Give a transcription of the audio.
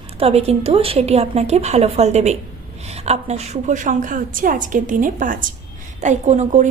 তবে কিন্তু সেটি আপনাকে ভালো ফল দেবে। আপনার শুভ সংখ্যা হচ্ছে আজকের দিনে 5। তাই কোনো গরিব